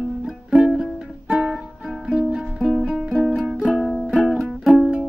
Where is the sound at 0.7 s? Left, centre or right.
Centre.